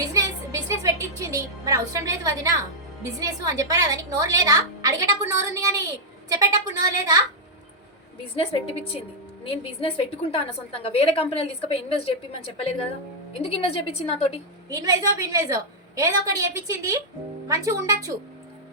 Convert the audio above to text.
Business పెట్టించింది, మరి అవసరం లేదు వదినా బిజినెస్ అని చెప్పారా? దానికి నోరు లేదా? అడిగేటప్పుడు నోరుంది కానీ చెప్పేటప్పుడు నోరు లేదా? బిజినెస్ పెట్టిపించింది. నేను బిజినెస్ పెట్టుకుంటాను సొంతంగా. వేరే కంపెనీలు తీసుకుపోయి ఇన్వెస్ట్ చెప్పమని చెప్పలేదు కదా, ఎందుకు ఇన్వెస్ట్ చేపించింది నాతోటి? ఇన్వెజో బిన్వెజో ఏదో ఒకటి చెప్పించింది, మంచిగా ఉండొచ్చు.